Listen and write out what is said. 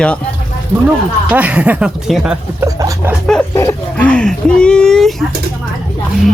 Bulog. Tingnan.